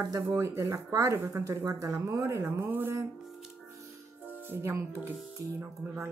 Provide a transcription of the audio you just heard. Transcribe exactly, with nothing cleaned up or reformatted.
Guarda voi dell'acquario per quanto riguarda l'amore, l'amore, vediamo un pochettino come va.